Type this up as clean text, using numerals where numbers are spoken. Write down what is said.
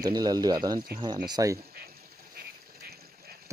ຕົວນີ້ລະເຫຼືອຕົວນັ້ນຈຶ່ງໃຫ້ອັນໃສ່.